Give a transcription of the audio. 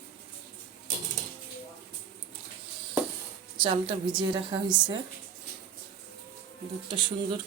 চালটা ভিজিয়ে রাখা হয়েছে। দুধটা সুন্দর।